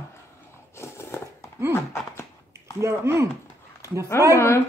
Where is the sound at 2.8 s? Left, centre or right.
Right.